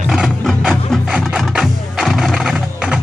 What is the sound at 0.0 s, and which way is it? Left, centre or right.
Music, centre.